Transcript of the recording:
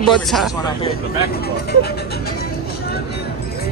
Botsa.